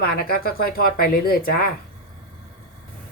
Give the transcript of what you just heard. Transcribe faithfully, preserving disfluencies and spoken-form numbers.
มานะคะค่อยๆทอดไปเรื่อยๆจ้า